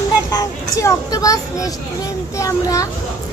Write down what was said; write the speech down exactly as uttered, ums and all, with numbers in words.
আমরা খাচ্ছি অক্টোপাস রেস্টুরেন্টে আমরা।